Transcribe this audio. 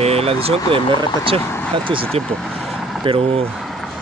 La decisión de me retaché antes de tiempo, pero.